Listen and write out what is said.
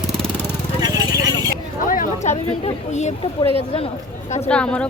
আমার চাবি রিংটা ইয়েটা পড়ে গেছে জানো? ওটা আমারও।